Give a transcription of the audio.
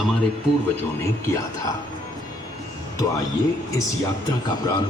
हमारे पूर्वजों ने किया था। तो आइए इस यात्रा का प्रारंभ।